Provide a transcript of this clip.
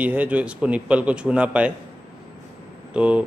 है जो इसको निप्पल को छू ना पाए। तो।